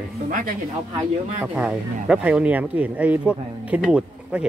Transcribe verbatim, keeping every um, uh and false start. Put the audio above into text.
ส่วนมากจะเห็นเอาพายเยอะมาก เอาพายแล้ว Pioneer เมื่อกี้เห็นไอ้พวก Kenwood ก็เห็น.